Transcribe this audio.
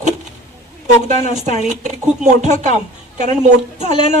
खूप योगदान असतं आणि ते खूप मोठं काम, कारण मोठं झाल्यानंतर.